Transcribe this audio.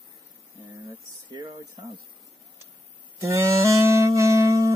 And let's hear how it sounds.